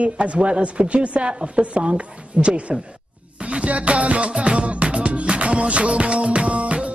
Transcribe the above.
As well as producer of the song, Jason.